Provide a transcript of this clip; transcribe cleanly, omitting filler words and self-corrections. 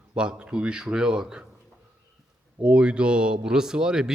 Bak Tubi, şuraya bak. Oyda burası var ya.